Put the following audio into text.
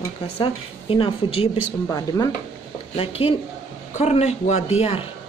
Waa kaasa, inaan fujiyo bis unbaa dhiman, laakiin korna waa diyaar.